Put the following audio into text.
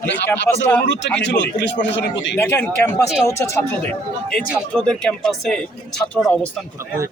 এই ক্যাম্পাসটা অনুরোধটা কি ছিল পুলিশ প্রশাসনের প্রতি? দেখেন, ক্যাম্পাসটা হচ্ছে ছাত্রদের। এই ছাত্রদের ক্যাম্পাসে ছাত্ররা অবস্থান করে।